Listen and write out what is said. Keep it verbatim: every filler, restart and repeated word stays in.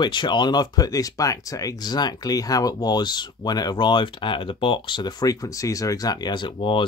Switch it on, and I've put this back to exactly how it was when it arrived out of the box. So the frequencies are exactly as it was.